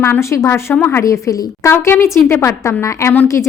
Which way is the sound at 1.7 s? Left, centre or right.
Left.